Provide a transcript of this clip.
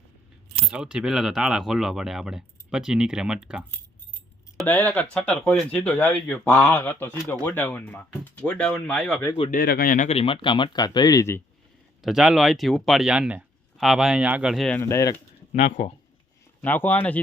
સૌથી પહેલાં તો તાળા ખોલવા પડે આપણે, પછી નીકળે મટકા. ડાયરેક્ટ જ શટર ખોલીને સીધો જ આવી ગયો. ભાળ હતો સીધો ગોડાઉનમાં. ગોડાઉનમાં આવ્યા ભેગું ડાયરેક્ટ અહીંયા નકરી મટકા મટકા જ પડી હતી. તો ચાલો અહીંથી ઉપાડી આને. આ ભાઈ અહીંયા આગળ છે, અને ડાયરેક્ટ નાખો નાખો આને.